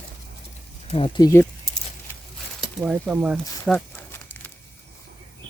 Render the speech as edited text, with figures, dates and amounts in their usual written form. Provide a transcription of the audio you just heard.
หาที่ยึด ไว้ประมาณสัก